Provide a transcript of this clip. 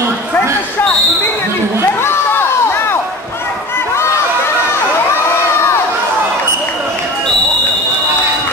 Take a shot immediately. Take a shot now.